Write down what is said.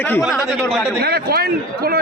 না, কয়েন কোনো।